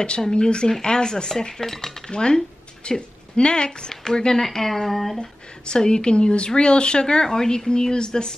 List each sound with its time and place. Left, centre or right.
0.3 s a woman's voice: left
2.0 s speech: left; by 5.2 s centre
5.2 s a woman's voice: left